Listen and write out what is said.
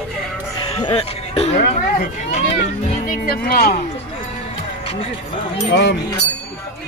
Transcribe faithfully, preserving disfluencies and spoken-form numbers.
Um.